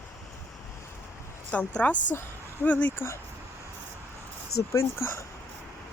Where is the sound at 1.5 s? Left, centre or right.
Centre.